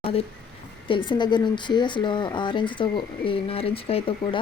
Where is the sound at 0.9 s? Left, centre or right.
Centre.